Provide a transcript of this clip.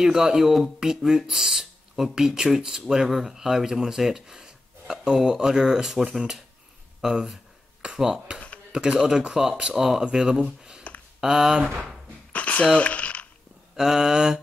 You got your beetroots, or beetroots, whatever, however you want to say it, or other assortment of crop, because other crops are available.